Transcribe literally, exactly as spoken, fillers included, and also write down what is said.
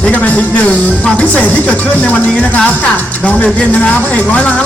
นี่ก็เป็นอีกหนึ่งความพิเศษที่เกิดขึ้นในวันนี้นะครับ ค่ะ น้องบิวกิ้นนะครับพระเอกร้อยล้าน